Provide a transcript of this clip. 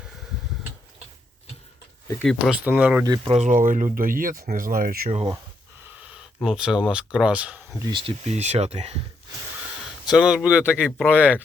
Який в простонароді прозвали людоєд, не знаю чого. Ну, це у нас КрАЗ 250. Це у нас буде такий проект.